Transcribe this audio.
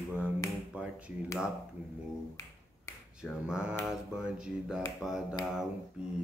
Vamos partir lá pro morro. Chama as bandidas pra dar um.